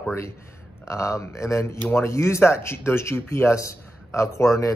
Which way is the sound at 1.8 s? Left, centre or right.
Left.